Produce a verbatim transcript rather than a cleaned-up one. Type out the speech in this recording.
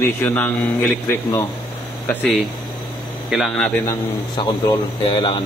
Ng electric, no, kasi kailangan natin ng sa control, kaya kailangan.